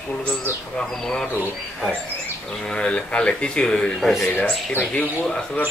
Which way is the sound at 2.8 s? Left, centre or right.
Centre.